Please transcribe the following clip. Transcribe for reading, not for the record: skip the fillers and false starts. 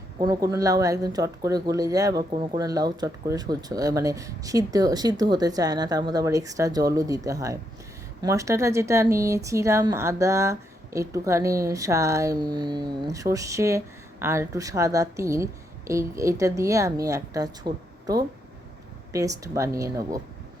কোনো কোনো লাউ একদম চট করে গলে যায়, আবার কোনো কোনো লাউ চট করে সহ্য মানে সিদ্ধ সিদ্ধ হতে চায় না, তার মধ্যে আবার এক্সট্রা জলও দিতে হয়। মশলাটা যেটা নিয়েছিলাম, আদা, একটুখানি সর্ষে আর একটু সাদা তিল, এটা দিয়ে আমি একটা ছোট্ট পেস্ট বানিয়ে নেব।